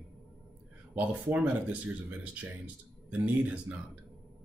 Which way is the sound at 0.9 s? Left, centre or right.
Right.